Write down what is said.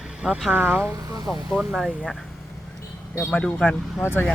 มะพร้าวต้นสองต้นอะไรอย่างเงี้ย เดี๋ยวมาดูกันว่าจะยัง